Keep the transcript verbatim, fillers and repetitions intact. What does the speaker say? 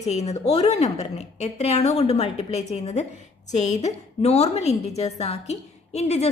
ചെയ്യുന്നത്, ഓരോ നമ്പറിനെ എത്രയാണോ കൊണ്ട് മൾട്ടിപ്ലൈ ചെയ്യുന്നത് ചെയ്ത് നോർമൽ ഇൻറ്റിജേഴ്സ് ആക്കി ഇൻറ്റിജേഴ്സ്.